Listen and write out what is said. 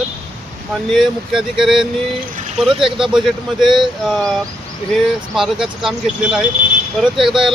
माननीय मुख्याधिकारी यांनी परत एकदा बजेटमध्ये हे स्मारकाचं काम घेतलेलं आहे. परत एकदा याला.